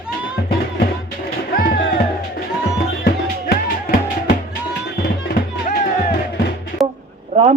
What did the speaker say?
Ram.